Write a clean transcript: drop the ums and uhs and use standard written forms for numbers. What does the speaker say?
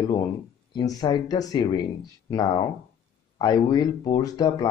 Balloon inside the syringe. Now I will push the